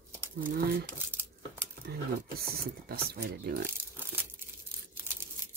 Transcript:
When I know this isn't the best way to do it.